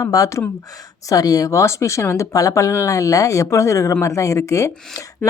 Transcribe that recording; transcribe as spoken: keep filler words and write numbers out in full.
Bathroom sorry wash basin வந்து பளபளன்னுலாம் இல்லை, எப்பொழுதும் இருக்கிற மாதிரி தான் இருக்குது.